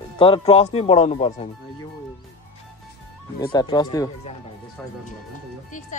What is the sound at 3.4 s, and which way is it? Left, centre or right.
Speech, centre.